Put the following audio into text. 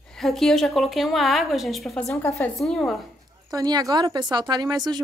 Aqui eu já coloquei uma água, gente, pra fazer um cafezinho, ó. Toninho agora, pessoal, tá ali mais o